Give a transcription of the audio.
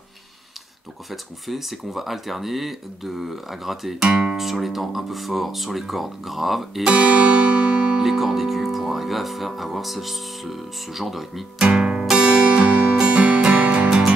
Donc en fait, ce qu'on fait, c'est qu'on va alterner à gratter sur les temps un peu forts, sur les cordes graves et les cordes aiguës pour arriver à avoir ce genre de rythmique.